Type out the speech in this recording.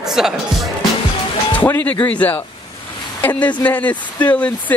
Sucks. 20 degrees out, and this man is still in.